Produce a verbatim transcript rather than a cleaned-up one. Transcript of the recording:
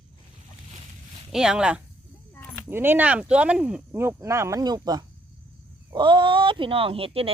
อีหยังล่ะ อยู่ในน้ำตัวมันยุบน้ำมันยุบอ่ะ โอ้ยพี่น้องเห็ดจังได